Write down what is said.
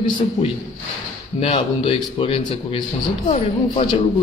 Să pui. Neavând o experiență corespunzătoare, vom face lucruri.